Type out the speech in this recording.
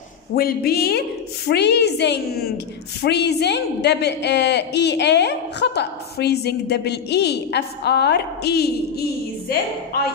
Will be freezing. Freezing double E A خطأ. Freezing double E، F R E E Z I.